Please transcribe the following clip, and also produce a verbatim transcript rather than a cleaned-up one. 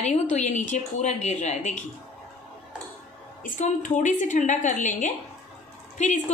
रही हूँ तो ये नीचे पूरा गिर रहा है। देखिए, इसको हम थोड़ी सी ठंडा कर लेंगे, फिर इसको।